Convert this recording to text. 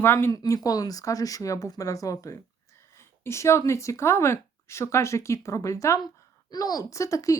Вам він ніколи не скаже, що я був мерзотою. І ще одне цікаве, що каже кіт про Бельдам, ну, це такий.